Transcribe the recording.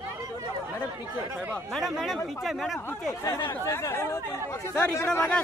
Madam पीछे, madam, madam पीछे, madam पीछे. सर, इकडे बघा.